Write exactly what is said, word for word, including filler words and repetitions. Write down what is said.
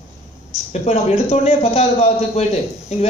இப்போ நம்ம எடுத்தோடனே பத்தாவது பாவத்துக்கு போயிட்டு நீங்க.